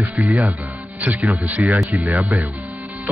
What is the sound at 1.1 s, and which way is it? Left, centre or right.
Speech, right.